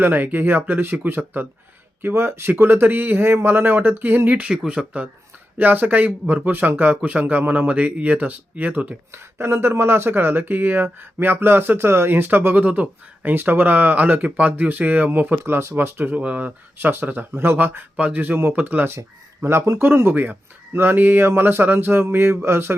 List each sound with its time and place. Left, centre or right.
0.0 s speech: right
5.5 s speech: right
9.1 s speech: right
16.1 s speech: centre
16.7 s speech: right
18.9 s speech: right